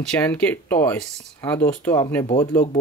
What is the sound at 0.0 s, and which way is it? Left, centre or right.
Speech, centre.